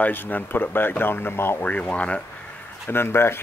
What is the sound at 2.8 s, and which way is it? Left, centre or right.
Speech, left.